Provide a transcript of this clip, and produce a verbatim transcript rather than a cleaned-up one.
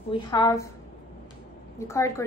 We have the card.